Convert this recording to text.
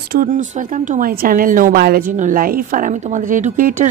Students, welcome to my channel No Biology No Life. আর আমি তোমাদের educator.